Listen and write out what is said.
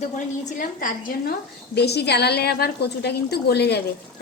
করে নিয়েছিলাম, তার জন্য বেশি জ্বালালে আবার কচুটা কিন্তু গলে যাবে।